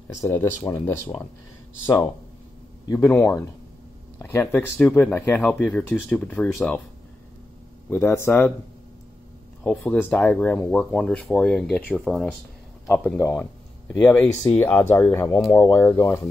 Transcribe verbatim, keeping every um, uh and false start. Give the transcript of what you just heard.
instead of this one and this one. So, you've been warned. I can't fix stupid, and I can't help you if you're too stupid for yourself. With that said, hopefully this diagram will work wonders for you and get your furnace up and going. If you have A C, odds are you're gonna have one more wire going from